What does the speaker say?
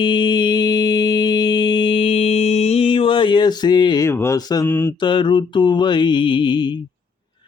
వయసే వసంత ఋతువై.